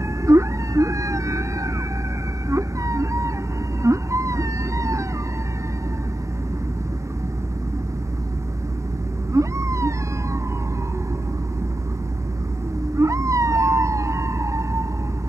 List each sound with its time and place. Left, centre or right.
0.2 s whale vocalization: right
2.5 s a sound: right
9.3 s cat: right
12.9 s emergency vehicle: right